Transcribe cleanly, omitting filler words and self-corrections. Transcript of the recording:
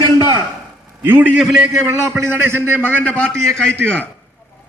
UDFിലേക്ക് വെള്ളാപ്പള്ളി നടേശന്റെ മകന്റെ പാർട്ടിയെ കയറ്റുക.